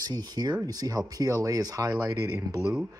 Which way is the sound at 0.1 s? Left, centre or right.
Right.